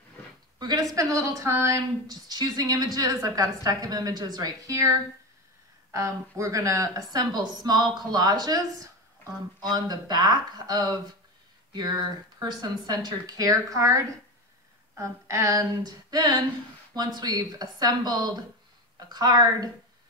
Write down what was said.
We're going to spend a little time just choosing images. I've got a stack of images right here. We're going to assemble small collages on the back of your person-centered care card. And then once we've assembled a card,